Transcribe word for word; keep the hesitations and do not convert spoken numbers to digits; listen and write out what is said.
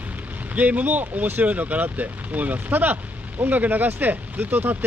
ゲームも面白いのかなって思います。ただ音楽流してずっと立って。